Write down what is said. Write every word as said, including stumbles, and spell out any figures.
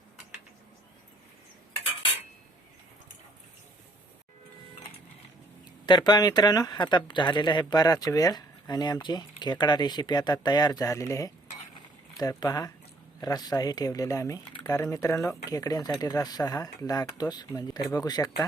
तर पहा मित्रांनो, आता झालेला आहे बराच वेळ आणि आमची खेकडा रेसिपी आता तयार झालेली आहे. तर पहा, रस्साही ठेवलेला आहे आम्ही, कारण मित्रांनो खेकड्यांसाठी रस्सा हा लागतोच म्हणजे. तर बघू शकता.